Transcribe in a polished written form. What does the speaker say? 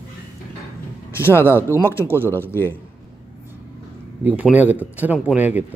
주찬아, 나 음악 좀 꺼줘라, 위에. 이거 보내야겠다. 촬영 보내야겠다.